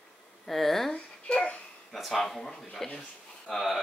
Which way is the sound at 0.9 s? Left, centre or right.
Left.